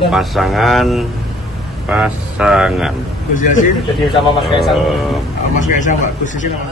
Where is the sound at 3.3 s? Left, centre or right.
Left.